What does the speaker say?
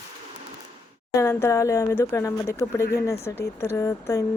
त्यानंतर आलो आम्ही दुकानामध्ये कपडे घेण्यासाठी. तर ताईंनी.